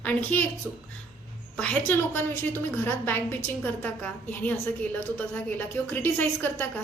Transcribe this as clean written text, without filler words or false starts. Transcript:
आणखी एक चूक, बाहेरच्या लोकांविषयी तुम्ही घरात बॅक बिचिंग करता का? ह्यानी असं केलं, तो तसा केला, किंवा क्रिटिसाइज करता का?